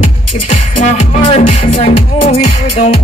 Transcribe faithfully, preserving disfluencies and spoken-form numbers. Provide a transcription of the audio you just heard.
It breaks my heart 'cause I know you're the